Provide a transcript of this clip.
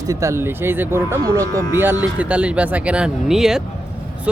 43। এই যে গরুটা মূলত 42-43 বেচা কেনা নিয়ে।